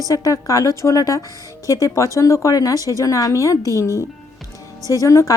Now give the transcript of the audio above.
একটা কালো ছোলাটা খেতে পছন্দ করে না, সেজন্য আমি আর দিইনি। সেজন্য।